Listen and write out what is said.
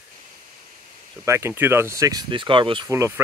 So back in 2006, this car was full of